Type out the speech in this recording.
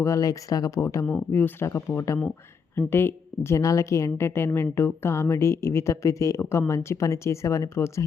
Likes రాకపోవటము, views రాకపోవటము, అంటే జనాలకి entertainment, comedy ఇవి తప్పితే ఒక మంచి పని చేసావని.